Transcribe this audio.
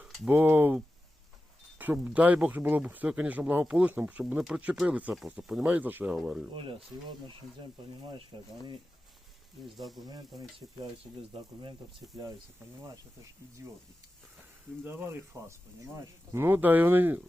Бо щоб, дай Бог, щоб було все, звісно, благополучно, щоб не причепилися просто, розумієте, що я говорю? Коля, сегодняшний день, понимаешь, как они и с документами цепляются, без документов цепляются, понимаешь, это ж идиоты. Им давали фас, понимаешь? Ну да, і вони.